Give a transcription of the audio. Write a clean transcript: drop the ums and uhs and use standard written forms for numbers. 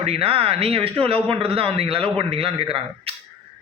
அப்படின்னா, நீங்கள் விஷ்ணு லவ் பண்ணுறது தான் வந்தீங்களா, லவ் பண்ணிட்டீங்களான்னு கேட்குறாங்க.